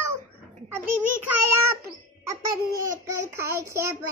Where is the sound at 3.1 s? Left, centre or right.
Centre.